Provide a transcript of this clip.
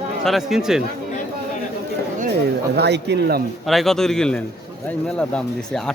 Sir আজ কিনছেন? রাই কিনলাম। রাই কত করে কিনলেন? রাই মেলা দাম দিছে।